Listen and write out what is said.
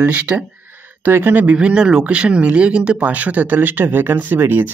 তো এখানে বিভিন্ন লোকেশন মিলিয়ে কিন্তু 543টা ভ্যাকান্সি বেরিয়েছে।